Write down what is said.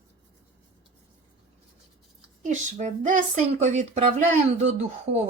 І швидесенько відправляємо до духовки.